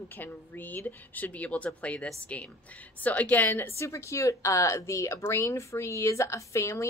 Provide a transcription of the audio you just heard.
Who can read should be able to play this game. So again, super cute. The Brainfreeze Family